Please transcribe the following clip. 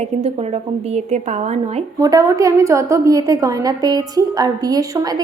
কিন্তু কোনো রকম বিয়েতে পাওয়া নয়। মোটামুটি আমি যত বিয়েতে গয়না পেয়েছি আর বিয়ের সময়।